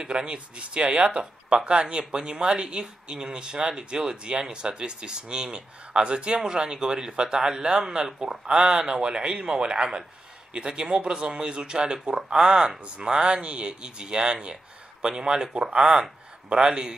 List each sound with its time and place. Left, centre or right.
0.0 s speech: right